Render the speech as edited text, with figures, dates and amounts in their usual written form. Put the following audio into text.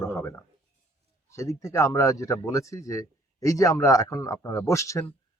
হবে না। সেদিক থেকে আমরা যেটা বলেছি যে এই যে আমরা এখন আপনারা বসছেন,